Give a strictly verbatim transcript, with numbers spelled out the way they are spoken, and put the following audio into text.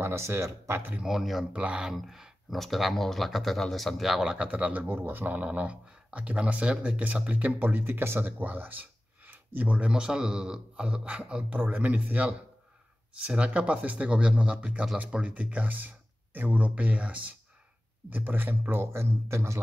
Van a ser patrimonio en plan, nos quedamos la Catedral de Santiago, la Catedral de Burgos. No, no, no. Aquí van a ser de que se apliquen políticas adecuadas. Y volvemos al, al, al problema inicial. ¿Será capaz este gobierno de aplicar las políticas europeas de, por ejemplo, en temas